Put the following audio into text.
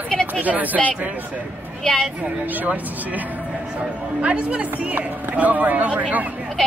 It's gonna take a sec. Yeah. She wants to see it. I just want to see it. Go for it, go for it, go for it. Okay.